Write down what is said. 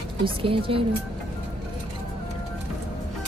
You scared, Jada?